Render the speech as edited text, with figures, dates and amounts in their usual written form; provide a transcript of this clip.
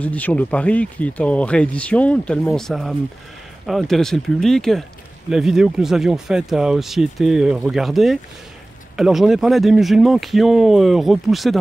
Éditions de Paris, qui est en réédition, tellement ça a intéressé le public. La vidéo que nous avions faite a aussi été regardée. Alors j'en ai parlé à des musulmans qui ont repoussé d'un